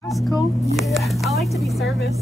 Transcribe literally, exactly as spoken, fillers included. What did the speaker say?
That's cool. Yeah. I like to be serviced.